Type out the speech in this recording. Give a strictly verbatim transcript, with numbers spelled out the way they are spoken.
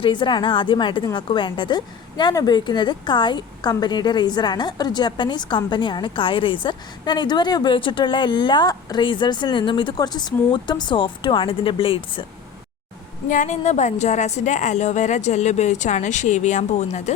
റേസറാണ് ആദ്യമായിട്ട് നിങ്ങൾക്ക് വേണ്ടത്. ഞാൻ ഉപയോഗിക്കുന്നത് കായ് കമ്പനിയുടെ റേസറാണ്. ഒരു ജപ്പാനീസ് കമ്പനിയാണ് കായ് റേസർ. ഞാൻ ഇതുവരെ ഉപയോഗിച്ചിട്ടുള്ള എല്ലാ റേസേഴ്സിൽ നിന്നും ഇത് കുറച്ച് സ്മൂത്തും സോഫ്റ്റുമാണ് ഇതിന്റെ ബ്ലേഡ്സ്. ഞാൻ ഇന്ന് ബഞ്ചാറാസിന്റെ aloe vera gel ഉപയോഗിച്ചാണ് ഷേവ് ചെയ്യാൻ പോകുന്നത്.